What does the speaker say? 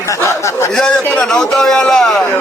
ఇదే చెప్తున్నా, నవ్వుతావు ఎలా?